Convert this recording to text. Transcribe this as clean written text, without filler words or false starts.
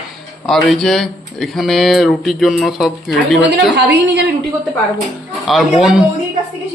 আর এই যে এখানে রুটির জন্য সব রেডি হচ্ছে। ভাবিনি যে আমি রুটি করতে পারবো। আর বোন বৌদির কাছ থেকে।